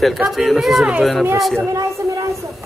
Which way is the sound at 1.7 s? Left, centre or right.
Right.